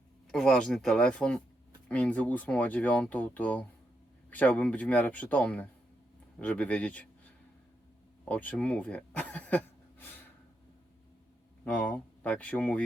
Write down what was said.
Ważny telefon między 8 a 9, to chciałbym być w miarę przytomny, żeby wiedzieć, o czym mówię. No, tak się umówi.